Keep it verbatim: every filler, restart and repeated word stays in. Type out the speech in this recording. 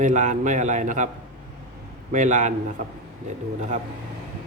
ไม่ลานไม่อะไรนะครับ ไม่ลานนะครับ เดี๋ยวดูนะครับ